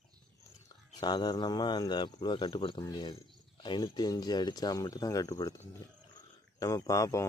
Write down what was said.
சாதாரணமாக அந்த புழுவை கட்டுப்படுத்த முடியாது. 505 அடித்தா மட்டும்தான் கட்டுப்படுத்த முடியும். நம்ம பார்ப்போம்.